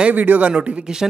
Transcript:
नए वीडियो का नोटिफिकेशन।